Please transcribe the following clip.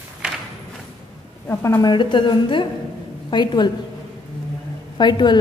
அப்போ நம்ம எடுத்தது வந்து 512. 512.